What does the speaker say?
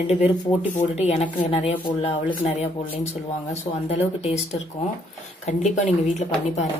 ரெண்டு பேரும் போட்டி போட்டுட்டு எனக்கு நிறையா போடல, அவளுக்கு நிறையா போடலன்னு சொல்லுவாங்க. ஸோ அந்தளவுக்கு டேஸ்ட் இருக்கும். கண்டிப்பாக நீங்கள் வீட்டில் பண்ணி பாருங்கள்.